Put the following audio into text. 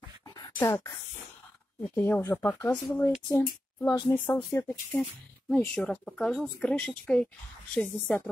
Так, это я уже показывала эти влажные салфеточки. Но еще раз покажу. С крышечкой 60